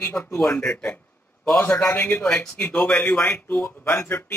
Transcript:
तो 210। कॉस हटा देंगे तो x की दो वैल्यू आई 150।